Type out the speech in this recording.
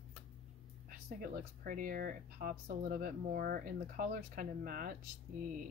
I just think it looks prettier. It pops a little bit more, and the colors kind of match the